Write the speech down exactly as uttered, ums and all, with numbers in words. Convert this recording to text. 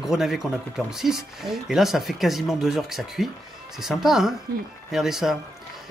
Gros navets qu'on a coupé en six. Oui. Et là, ça fait quasiment deux heures que ça cuit. C'est sympa, hein? Mm. Regardez ça.